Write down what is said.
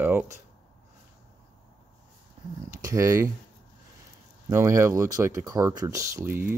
Out. Okay. Now we have, looks like the cartridge sleeve.